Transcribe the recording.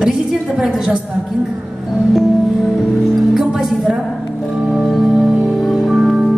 Резидента проекта «Джаз Паркинг», композитора.